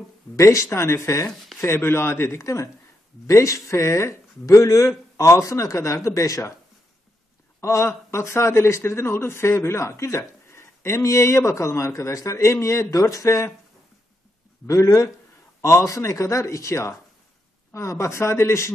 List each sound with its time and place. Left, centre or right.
0.4 s speech: left
1.3 s a sound: centre
1.6 s speech: left
7.6 s speech: left
14.7 s speech: left